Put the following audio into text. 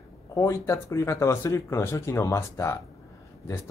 こういった作り方はスリックの初期のマスターです。